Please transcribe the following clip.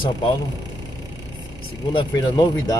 São Paulo. Segunda-feira, novidade.